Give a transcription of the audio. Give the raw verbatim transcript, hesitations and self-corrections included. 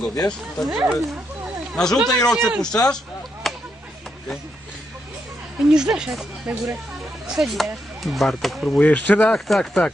Wiesz? Tak, żeby... Na żółtej rolce puszczasz? On już weszedł na górę. Schodzi teraz. Bartek próbuje jeszcze. Tak, tak, tak.